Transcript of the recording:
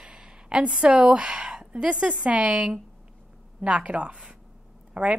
And so this is saying, knock it off. All right.